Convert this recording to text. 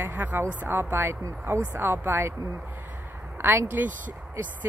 Herausarbeiten, ausarbeiten. Eigentlich ist